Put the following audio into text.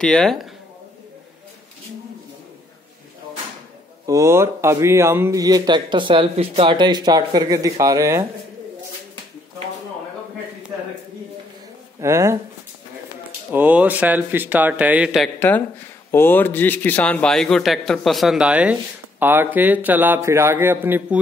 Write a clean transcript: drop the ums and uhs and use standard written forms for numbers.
है। और अभी हम ये tractor self start है, स्टार्ट करके दिखा रहे हैं। और सेल्फ स्टार्ट है ये ट्रैक्टर। और जिस किसान भाई को ट्रैक्टर पसंद आए आके चला फिरा के अपनी पूरी।